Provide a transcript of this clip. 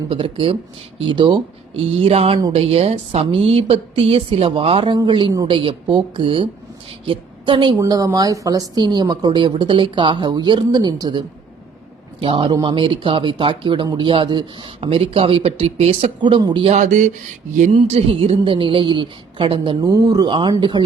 என்பதற்கு இதோ ஈரானுடைய சமீபத்திய சில வாரங்களினுடைய போக்கு எத்தனை உன்னதமாய் பலஸ்தீனிய மக்களுடைய விடுதலைக்காக உயர்ந்து நின்றது. யாரும் அமெரிக்காவை தாக்கிவிட முடியாது, அமெரிக்காவை பற்றி பேசக்கூட முடியாது என்று இருந்த நிலையில் கடந்த 100 ஆண்டுகளுக்கு.